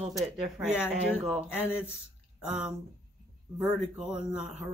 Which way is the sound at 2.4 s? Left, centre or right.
Centre.